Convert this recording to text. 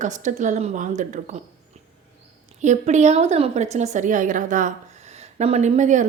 கஷ்டத்தில் நம்ம வாழ்ந்துட்டுருக்கோம். எப்படியாவது நம்ம பிரச்சனை சரியாகிறதா, நம்ம நிம்மதியாக.